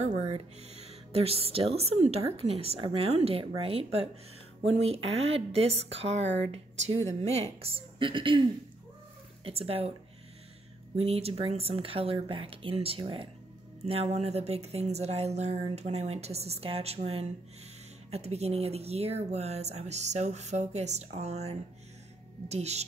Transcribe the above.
Forward, there's still some darkness around it, right? But when we add this card to the mix, it's about we need to bring some color back into it. Now, one of the big things that I learned when I went to Saskatchewan at the beginning of the year was I was so focused on